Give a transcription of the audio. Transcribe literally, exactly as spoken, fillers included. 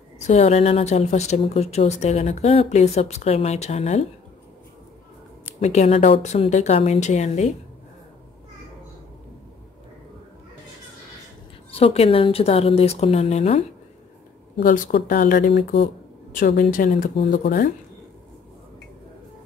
So ఎవరైనా నా channel first time చూస్తే కనుక please subscribe my channel. మీకు ఏమైనా డౌట్స్ ఉంటే కామెంట్ చేయండి. సో కింద నుంచి దారం తీసుకున్నాను నేను. గొలుసు కుట్ట ఆల్రెడీ మీకు చూపించాను ఇంతకుముందు కూడా.